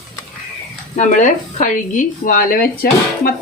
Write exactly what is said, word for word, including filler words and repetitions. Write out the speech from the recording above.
നമ്മൾ കഴുകി വാല വെച്ച.